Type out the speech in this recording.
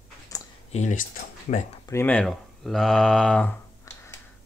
Y listo. Venga, primero la